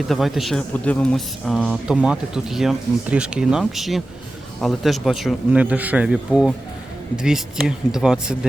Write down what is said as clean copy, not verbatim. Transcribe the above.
І давайте ще подивимось, томати тут є трішки інакші, але теж бачу не дешеві, по 229.